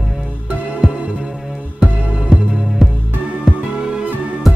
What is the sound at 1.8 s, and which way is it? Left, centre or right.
Music, right.